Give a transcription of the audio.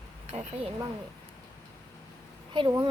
ใครเคยเห็นบ้างเนี่ย ให้ดูข้าง